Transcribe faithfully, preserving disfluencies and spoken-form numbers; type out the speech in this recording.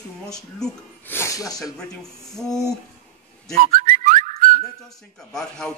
We must look as we are celebrating Food Day. Let us think about how.